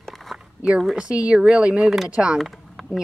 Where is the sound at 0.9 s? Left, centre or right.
Centre.